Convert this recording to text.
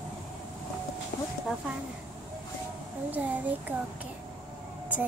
好，攞翻啦。咁就係呢個嘅。